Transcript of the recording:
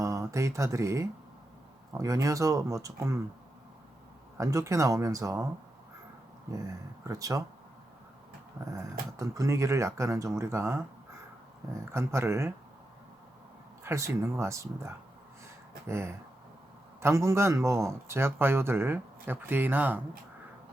데이터들이 연이어서 뭐 조금 안 좋게 나오면서, 예, 그렇죠. 어떤 분위기를 약간은 좀 우리가 간파를 할 수 있는 것 같습니다. 예, 당분간 뭐 제약바이오들 FDA나